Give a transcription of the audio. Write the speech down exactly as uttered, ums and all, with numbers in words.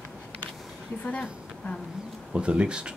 Before that, um, Was the legs